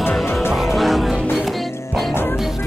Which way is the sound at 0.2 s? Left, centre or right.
Left.